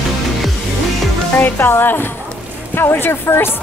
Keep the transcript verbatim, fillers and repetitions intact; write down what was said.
All right, Bella, how was your first